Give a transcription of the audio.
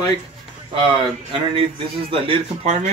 Like underneath, this is the lid compartment.